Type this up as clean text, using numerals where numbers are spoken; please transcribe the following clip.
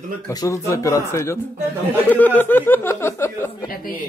А что тут за операция идет? Это.